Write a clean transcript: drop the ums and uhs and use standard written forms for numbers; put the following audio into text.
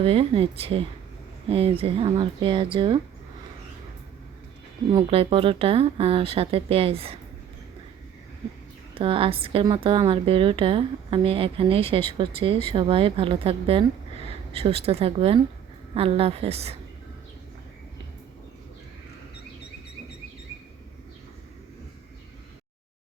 নিচ্ছে। এই যে আমার পেঁয়াজও মোগলাই পরোটা আর সাথে পেঁয়াজ। তো আজকের মতো আমার ভিডিওটা আমি এখানেই শেষ করছি। সবাই ভালো থাকবেন, সুস্থ থাকবেন। আল্লাহ হাফেজ।